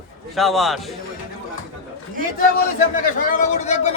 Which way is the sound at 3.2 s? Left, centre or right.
Left.